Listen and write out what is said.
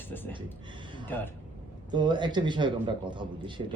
তো একটা বিষয়ে আমরা কথা বলি, সেটা।